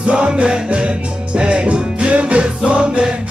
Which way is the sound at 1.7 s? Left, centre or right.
Right.